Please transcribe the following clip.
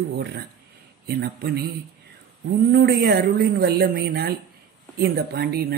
ஓடுறான். என் அப்பனே, உன்னுடைய அருளின் வல்லமையினால் இந்த பாண்டிய